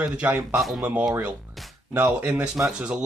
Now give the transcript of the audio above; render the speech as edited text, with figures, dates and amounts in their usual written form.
The Giant Battle Memorial. Now, in this match, there's a